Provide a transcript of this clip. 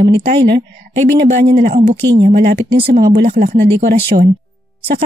Ni Tyler ay binaba niya na lang ang bouquet niya malapit din sa mga bulaklak na dekorasyon. Saka